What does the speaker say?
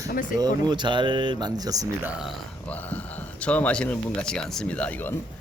너무 잘 만드셨습니다. 와, 처음 하시는 분 같지가 않습니다. 이건.